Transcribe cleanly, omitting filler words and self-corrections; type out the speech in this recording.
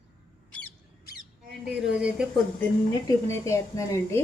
అండి ఈరోజు అయితే పొద్దున్నే టిఫిన్ అయితే వేస్తున్నానండి.